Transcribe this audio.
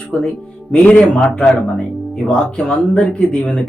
మీరే మాట్లాడమని ఈ వాక్యం అందరికీ దీవెన.